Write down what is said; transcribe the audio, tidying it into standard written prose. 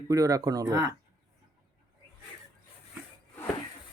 પીળો રાખવાનો લોટ. હા.